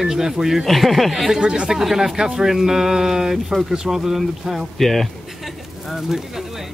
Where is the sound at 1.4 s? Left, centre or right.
Right.